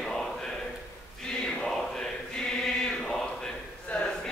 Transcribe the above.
Lordek, di lordek, di lordek.